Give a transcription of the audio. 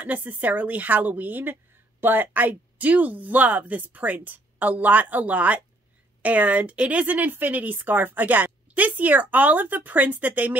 Necessarily Halloween, but I do love this print a lot, a lot. And it is an infinity scarf. Again, this year, all of the prints that they made